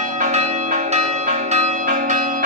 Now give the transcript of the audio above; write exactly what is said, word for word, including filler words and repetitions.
(no speech)